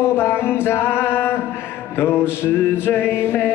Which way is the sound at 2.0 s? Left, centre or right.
Left.